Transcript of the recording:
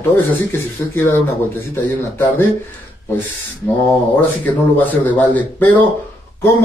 Así que si usted quiere dar una vueltecita ahí en la tarde, pues no, ahora sí que no lo va a hacer de balde, pero como